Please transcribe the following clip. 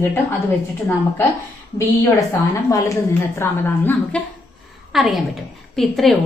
കിട്ടും. അത് വെച്ചിട്ട് നമുക്ക് ബിയുടെ സ്ഥാനം വലത് നിന്ന് എത്രാമതാണെന്ന് നമുക്ക് അറിയാൻ പറ്റും. അപ്പം ഇത്രയേ.